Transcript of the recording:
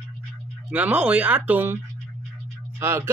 Nga maoy atong.